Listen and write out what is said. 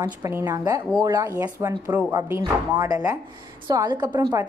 Launch பண்ணினாங்க Ola S1 Pro அப்படின்ற மாடலை. ஸோ அதுக்கப்புறம்.